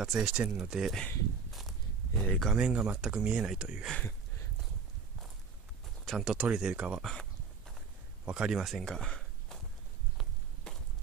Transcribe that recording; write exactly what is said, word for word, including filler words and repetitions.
撮影してるので、えー、画面が全く見えないという。ちゃんと撮れてるかはわかりませんが。